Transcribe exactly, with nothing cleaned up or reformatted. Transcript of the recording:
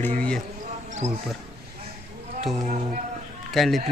हुई है पुल पर। तो काइंडली।